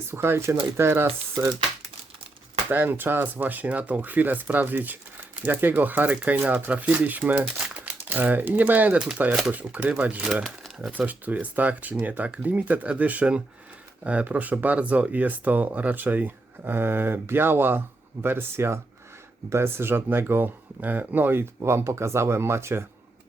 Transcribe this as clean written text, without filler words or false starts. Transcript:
Słuchajcie, no i teraz ten czas właśnie na tą chwilę sprawdzić, jakiego Hurricane'a trafiliśmy. I nie będę tutaj jakoś ukrywać, że coś tu jest tak czy nie tak. Limited Edition, proszę bardzo, i jest to raczej biała wersja bez żadnego, no i Wam pokazałem, macie.